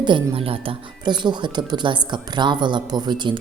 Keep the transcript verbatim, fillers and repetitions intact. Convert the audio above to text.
День, малята! Прослухайте, будь ласка, правила поведінки.